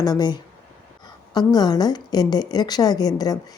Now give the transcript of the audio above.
അങ്ങാണ് എന്റെ രക്ഷാകേന്ദ്രം.